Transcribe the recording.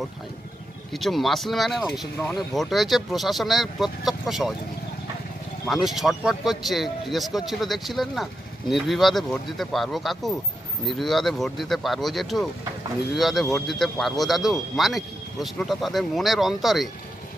Vote হয়নি, কিছু মাসলম্যানের অংশগ্রহণে ভোট হয়েছে, প্রশাসনের প্রত্যক্ষ সহযোগিতা। মানুষ ছটপট করছে, জিজ্ঞেস করছিল, দেখছিলেন না, নির্বিবাদে ভোট দিতে পারবো কাকু, নির্বিবাদে ভোট দিতে পারবো জেঠু, নির্বিবাদে ভোট দিতে পারবো দাদু, মানে কি? প্রশ্নটা তাদের মনের অন্তরে।